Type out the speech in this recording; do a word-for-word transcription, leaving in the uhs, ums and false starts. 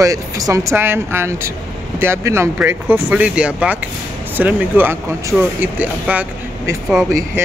For some time and they have been on break. Hopefully they are back. So let me go and control if they are back before we head.